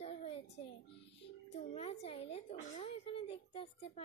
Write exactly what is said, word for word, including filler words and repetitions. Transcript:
হয়েছে। তোমরা চাইলে তোমরাও এখানে দেখতে আসতে পারো।